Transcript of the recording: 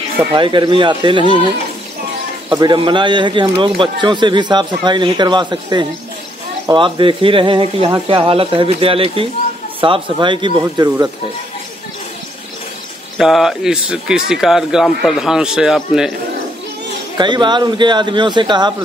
सफाई कर्मी आते नहीं हैं और विडंबना यह है कि हम लोग बच्चों से भी साफ सफाई नहीं करवा सकते हैं। और आप देख ही रहे हैं कि यहाँ क्या हालत है विद्यालय की, साफ सफाई की बहुत जरूरत है। क्या इसकी शिकायत ग्राम प्रधान से आपने कई बार उनके आदमियों से कहा?